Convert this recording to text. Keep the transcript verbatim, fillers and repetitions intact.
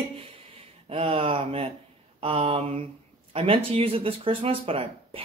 Oh, man. Um, I meant to use it this Christmas, but I